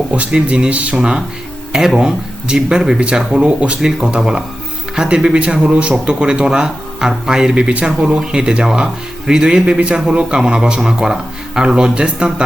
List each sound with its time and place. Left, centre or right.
0.3 s speech: centre
7.5 s speech: right
7.9 s speech: centre